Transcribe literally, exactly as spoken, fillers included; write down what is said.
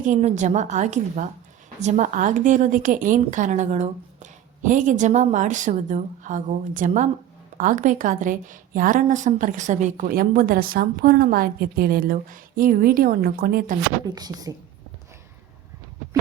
ಇನ್ನೂ ಜಮಾ ಆಗಿಲ್ವಾ? ಜಮಾ ಆಗದೇ ಇರೋದಕ್ಕೆ ಏನು ಕಾರಣಗಳು? ಹೇಗೆ ಜಮಾ ಮಾಡಿಸುವುದು ಹಾಗೂ ಜಮಾ ಆಗಬೇಕಾದ್ರೆ ಯಾರನ್ನು ಸಂಪರ್ಕಿಸಬೇಕು ಎಂಬುದರ ಸಂಪೂರ್ಣ ಮಾಹಿತಿ ತಿಳಿಯಲು ಈ ವಿಡಿಯೋವನ್ನು ಕೊನೆಯ ತನಕ ವೀಕ್ಷಿಸಿ.